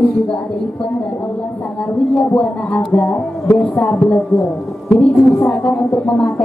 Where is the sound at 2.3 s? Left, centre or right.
Left.